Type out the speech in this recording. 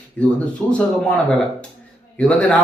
இது வந்து சூசகமான வேலை. இது வந்து நான்